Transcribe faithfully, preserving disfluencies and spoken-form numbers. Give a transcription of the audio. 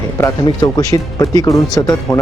प्राथमिक चौकशीत पतीकडून सतत होणार.